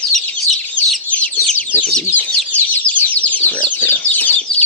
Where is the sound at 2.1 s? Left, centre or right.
Left.